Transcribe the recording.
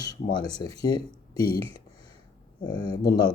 Maalesef ki değil. Bunlar.